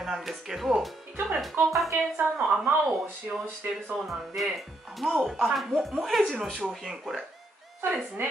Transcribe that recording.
なんですけど、一応これ福岡県産のあまおうを使用してるそうなんで。あまおう、あ、もへじの商品これ。そうですね。